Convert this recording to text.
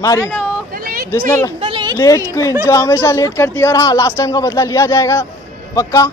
मारी जिसने late queen जो हमेशा लेट करती है, और हाँ लास्ट टाइम का बदला लिया जाएगा पक्का।